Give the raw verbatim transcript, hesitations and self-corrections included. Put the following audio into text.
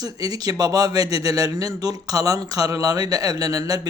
Dedi ki baba ve dedelerinin dul kalan karılarıyla evlenenler.